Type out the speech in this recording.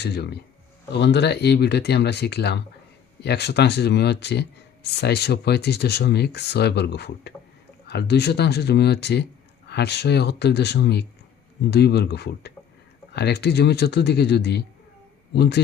জমি। তো বন্ধুরা, এই ভিডিওতে আমরা শিখলাম 1 শতাংশ জমি হচ্ছে 435.6 বর্গফুট, আর 2 শতাংশ জমি হচ্ছে 871.2 বর্গফুট। আর একটি জমির চতুর্দিকে যদি 29।